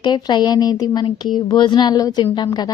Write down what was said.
Fry అనేది మనకి భోజనాల్లో తింటాం కదా.